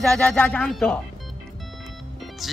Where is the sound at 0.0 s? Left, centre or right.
Centre.